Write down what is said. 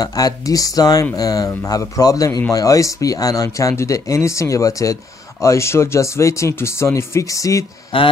At this time have a problem in my ISP and I can't do anything about it. I should just waiting to Sony fix it.